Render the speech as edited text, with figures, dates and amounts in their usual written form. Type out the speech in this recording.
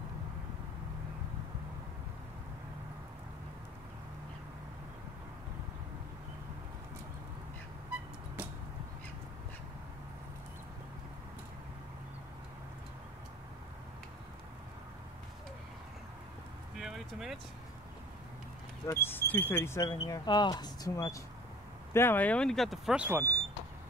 Do you have any 2 minutes? That's 2:37, yeah. Oh, it's too much. Damn, I only got the first one.